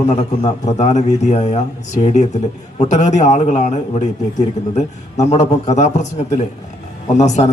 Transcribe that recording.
നടക്കുന്ന പ്രധാന വേദിയായ സ്റ്റേഡിയത്തിൽ ഒട്ടനവധി ആളുകളാണ് ഇവിടെ ഇപ്പോൾ എത്തിയിരിക്കുന്നത്. നമ്മോടൊപ്പം കഥാപ്രസംഗത്തിൽ ഒന്നാം സ്ഥാനം.